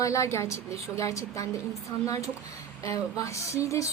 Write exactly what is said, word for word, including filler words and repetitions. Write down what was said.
Olaylar gerçekleşiyor. Gerçekten de insanlar çok e, vahşileşiyor.